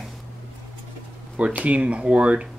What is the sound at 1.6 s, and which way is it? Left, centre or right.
Speech, right.